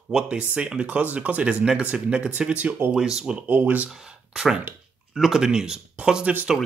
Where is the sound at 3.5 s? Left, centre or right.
Right.